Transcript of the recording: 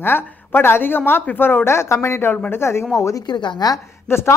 But அதிகமாக பிஃபரோட company டெவலப்மெண்ட்டுக்கு அதிகமாக ஒதுக்கியிருக்காங்க. இந்த ஸ்டாக்.